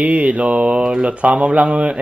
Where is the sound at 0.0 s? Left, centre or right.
Right.